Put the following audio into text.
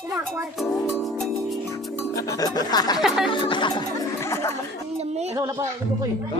Ito, wala pa. Ito, koy.